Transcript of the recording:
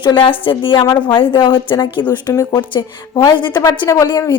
চলে আসছে, দিয়ে আমার ভয়েস দেওয়া হচ্ছে না, কি দুষ্টুমি করছে, ভয়েস দিতে পারছি না বলি আমি।